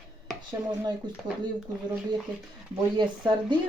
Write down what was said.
Ще можна якусь подливку зробити, бо є сардина.